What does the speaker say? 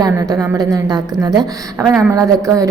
കേട്ടോ നമ്മളിന്ന് ഉണ്ടാക്കുന്നത്. അപ്പോൾ നമ്മളതൊക്കെ ഒരു